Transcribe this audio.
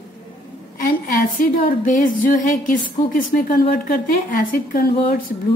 And acid और base जो है किसको किस में कन्वर्ट करते हैं? Acid converts blue.